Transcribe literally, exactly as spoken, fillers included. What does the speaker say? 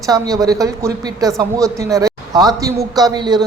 அவர்கள் குறிப்பிட்ட சமூகத்தினரை அதிமுகவில்.